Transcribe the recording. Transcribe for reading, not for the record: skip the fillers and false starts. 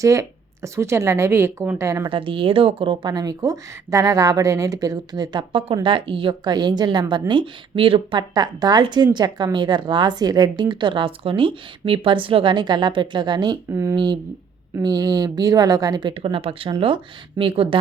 సూచనలు అనేవి ఎక్కువ ఉంటాయన్నమాట. అది ఏదో ఒక రూపాన మీకు ధన రాబడి అనేది పెరుగుతుంది. తప్పకుండా ఈ యొక్క ఏంజల్ నెంబర్ని మీరు పట్ట దాల్చిన చెక్క మీద రాసి రెడ్డింగ్తో రాసుకొని మీ పర్సులో కానీ గల్లాపెట్టలో కానీ మీ మీ బీరువాలో కానీ పెట్టుకున్న పక్షంలో మీకు.